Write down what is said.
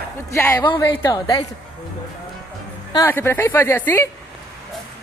Já é, vamos ver então. 10. Ah, você prefere fazer assim?